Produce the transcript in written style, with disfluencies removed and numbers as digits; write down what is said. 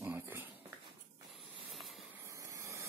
Акр.